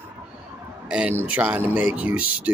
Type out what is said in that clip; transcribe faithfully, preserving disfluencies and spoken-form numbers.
and trying to make you stupid.